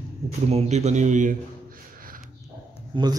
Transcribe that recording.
ऊपर बाउंड्री बनी हुई है। मस्जिद।